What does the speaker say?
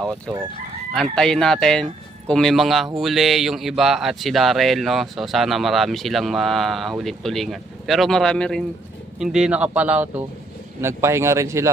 So antayin natin kung may mga huli yung iba at si Darrell, no. So sana marami silang mahuli tulingan. Pero marami rin hindi nakapalaot, oh. Nagpahinga rin sila.